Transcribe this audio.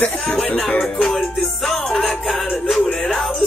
When I recorded this song, I kinda knew that I was.